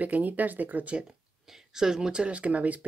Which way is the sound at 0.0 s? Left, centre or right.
Right.